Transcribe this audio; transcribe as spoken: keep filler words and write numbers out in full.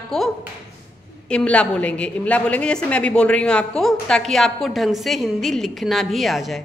आपको इमला बोलेंगे, इमला बोलेंगे जैसे मैं अभी बोल रही हूँ आपको, ताकि आपको ढंग से हिंदी लिखना भी आ जाए।